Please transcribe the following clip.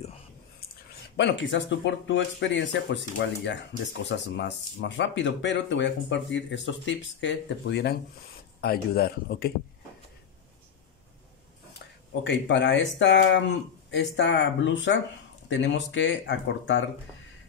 Bueno, quizás tú por tu experiencia, pues igual y ya ves cosas más rápido, pero te voy a compartir estos tips que te pudieran ayudar, ¿ok? Ok, para esta blusa tenemos que acortar.